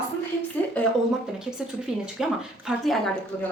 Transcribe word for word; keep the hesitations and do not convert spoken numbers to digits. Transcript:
Aslında hepsi e, olmak demek. Hepsi to be fiiline çıkıyor ama farklı yerlerde kullanıyorlar.